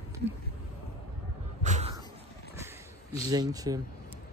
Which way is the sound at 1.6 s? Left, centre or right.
Centre.